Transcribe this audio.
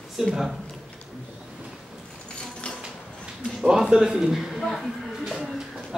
سيبها. 31.